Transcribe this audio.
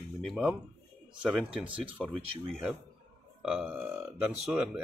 Minimum 17 seats for which we have done so, and